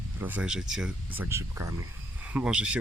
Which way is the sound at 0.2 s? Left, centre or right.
Centre.